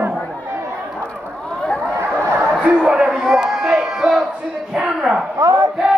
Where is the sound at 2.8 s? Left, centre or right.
Centre.